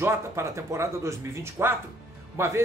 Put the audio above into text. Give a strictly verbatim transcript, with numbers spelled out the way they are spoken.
para a temporada dois mil e vinte e quatro, uma vez